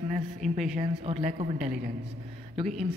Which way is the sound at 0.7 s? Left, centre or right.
Right.